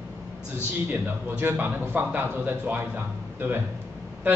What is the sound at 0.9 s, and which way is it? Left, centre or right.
A man's voice, right.